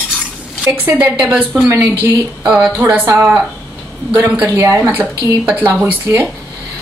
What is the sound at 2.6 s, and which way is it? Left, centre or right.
Speech, right.